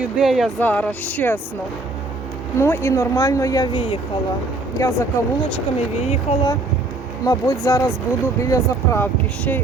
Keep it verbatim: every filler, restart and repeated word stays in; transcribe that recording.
Де я зараз, чесно. Ну і нормально я виїхала. Я за кавулочками виїхала. Мабуть, зараз буду біля заправки. Ще й.